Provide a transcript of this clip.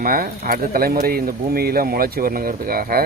அடுத்த தலைமுறை இந்த பூமியில் முளைச்சி வரணுங்கிறதுக்காக.